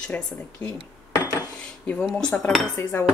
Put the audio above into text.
Tirar essa daqui e vou mostrar pra vocês a outra.